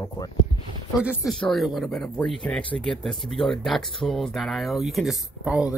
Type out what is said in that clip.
Real quick. So just to show you a little bit of where you can actually get this, if you go to dextools.io, you can just follow the